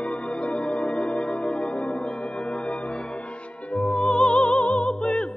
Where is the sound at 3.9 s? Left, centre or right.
Left.